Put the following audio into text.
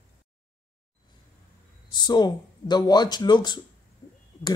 So the watch looks great.